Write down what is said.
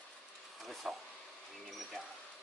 เอาไปส่องอย่างนี้มันจะ